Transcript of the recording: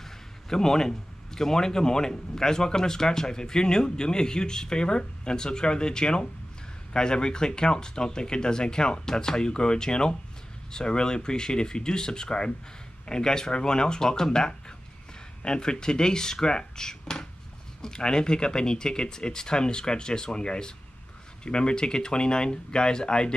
Good morning. Good morning, good morning. Guys, welcome to Scratch Life. If you're new, do me a huge favor and subscribe to the channel. Guys, every click counts. Don't think it doesn't count. That's how you grow a channel. So I really appreciate if you do subscribe. And guys, for everyone else, welcome back. And for today's scratch, I didn't pick up any tickets. It's time to scratch this one, guys. Do you remember ticket 29? Guys, I did.